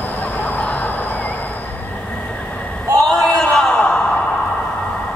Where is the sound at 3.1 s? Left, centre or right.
Centre.